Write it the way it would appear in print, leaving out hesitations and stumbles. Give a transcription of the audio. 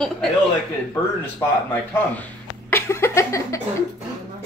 I know, like it burned a spot in my tongue.